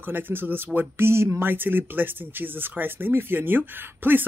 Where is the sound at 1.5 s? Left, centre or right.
Right.